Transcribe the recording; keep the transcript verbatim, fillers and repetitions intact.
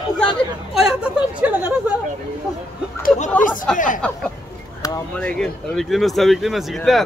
Oyoqda tam tushgani qarasa. Assalomu alaykum. Tabriklaymiz, tabriklaymiz yigitlar.